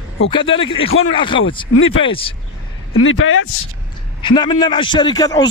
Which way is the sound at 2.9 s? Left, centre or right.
Left.